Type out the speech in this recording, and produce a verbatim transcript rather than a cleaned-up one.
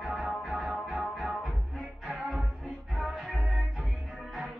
내 까만 스니커즈를 지금.